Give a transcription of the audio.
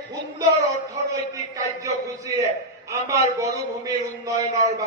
সুন্দৰ অৰ্থনৈতিক কাৰ্যসূচীৰে আমাৰ বড়োভূমিৰ উন্নয়নৰ।